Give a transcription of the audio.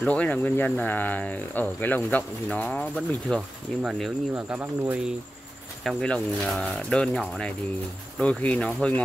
Lỗi là nguyên nhân là ở cái lồng rộng thì nó vẫn bình thường, nhưng mà nếu như mà các bác nuôi trong cái lồng đơn nhỏ này thì đôi khi nó hơi.